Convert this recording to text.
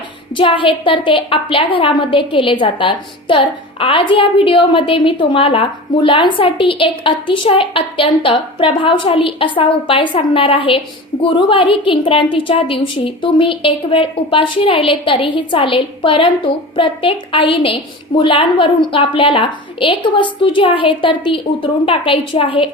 जे आहेत तर ते आपल्या घरामध्ये केले जातात. तर आज या व्हिडिओमध्ये मी तुम्हाला मुलांसाठी एक अतिशय अत्यंत प्रभावशाली असा उपाय सांगणार आहे. गुरुवारी किंक्रांतीच्या दिवशी तुम्ही एक वेळ उपाशी राहिले तरीही चालेल, परंतु प्रत्येक आईने मुलांवरून आपल्याला एक वस्तू जी आहे तर ती उतरून टाकायची आहे.